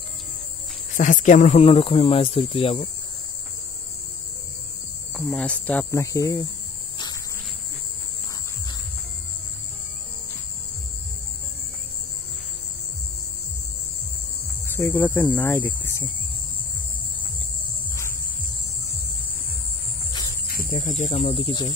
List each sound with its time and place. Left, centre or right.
0.9 s speech: left
5.1 s speech: centre
14.8 s speech: centre
20.1 s music: centre
20.4 s snake: left